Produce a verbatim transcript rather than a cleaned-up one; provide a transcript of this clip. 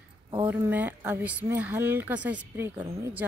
और मैं अब इसमें हल्का सा स्प्रे करूँगी।